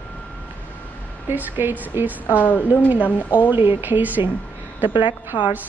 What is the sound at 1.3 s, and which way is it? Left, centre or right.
Speech, right.